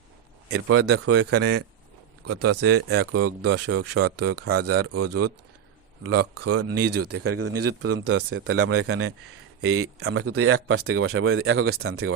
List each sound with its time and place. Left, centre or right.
0.5 s speech: right